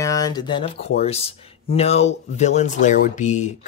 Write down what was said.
And then, of course, no villain's lair would be